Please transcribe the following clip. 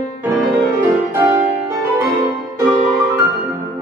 (no speech)